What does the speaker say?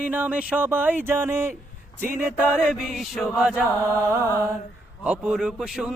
নামে সবাই জানে, চিনে তারে বিশ্ববাজার। অপরূপ।